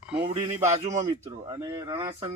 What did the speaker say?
મોવડીની બાજુમાં મિત્રો, અને રણાસન.